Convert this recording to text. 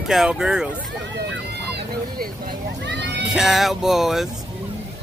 Cowgirls. Cowboys.